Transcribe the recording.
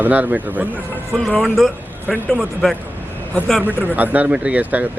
16 metre ಬೇಕು. ಒಂದು full round, front ಮತ್ತು ಬ್ಯಾಕ್ 16 ಮೀಟ್ರ್ ಬೇಕು. 16 ಮೀಟ್ರಿಗೆ ಎಷ್ಟಾಗುತ್ತೆ?